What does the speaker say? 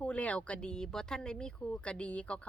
คู่แล้วก็ดี บ่ทันได้มีคู่ก็ดี ก็